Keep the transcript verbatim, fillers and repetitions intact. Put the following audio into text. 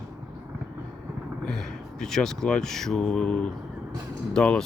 Під час клатчу Даллас.